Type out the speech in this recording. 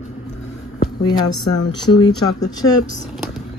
We have some chewy chocolate chips.